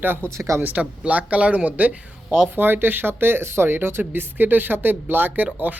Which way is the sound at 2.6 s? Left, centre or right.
Right.